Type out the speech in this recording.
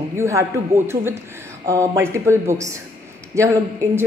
You have to go through with multiple books. जब हम लोग।